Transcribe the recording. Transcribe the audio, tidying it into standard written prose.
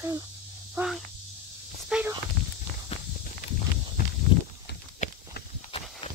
Wrong spider.